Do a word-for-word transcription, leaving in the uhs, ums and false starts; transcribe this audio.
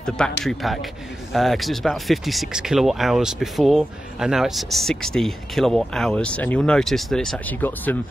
The battery pack, because uh, it was about fifty-six kilowatt hours before, and now it's sixty kilowatt hours. And you'll notice that it's actually got some